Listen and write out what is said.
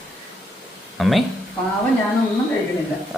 അമ്മേ. പാവം, ഞാനൊന്നും കഴിക്കണില്ല.